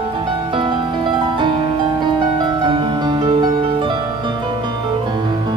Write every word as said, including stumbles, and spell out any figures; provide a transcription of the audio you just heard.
(no speech)